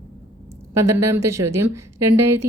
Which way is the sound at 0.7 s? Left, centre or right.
Right.